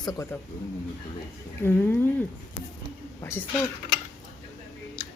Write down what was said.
있었거든. 이런 국물 별로 없어. 맛있어?